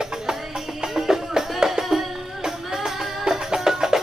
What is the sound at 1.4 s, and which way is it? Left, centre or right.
Music, centre.